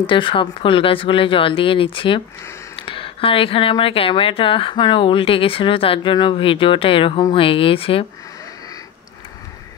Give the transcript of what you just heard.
তো সব ফুল গাছগুলো জল দিয়ে নিচ্ছি। আর এখানে আমার ক্যামেরাটা মানে উল্টে গেছিলো, তার জন্য ভিডিওটা এরকম হয়ে গিয়েছে।